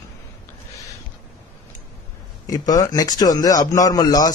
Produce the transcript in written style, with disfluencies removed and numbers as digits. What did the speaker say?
இப்போ நெக்ஸ்ட் வந்து abnormal loss.